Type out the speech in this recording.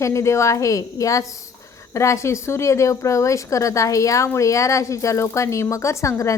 शनिदेव आहे. या राशीत सूर्यदेव प्रवेश करत आहे. यामुळे या राशीच्या लोकांनी मकर संक्रांती.